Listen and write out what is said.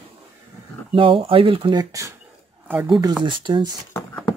Now I will connect a good resistance.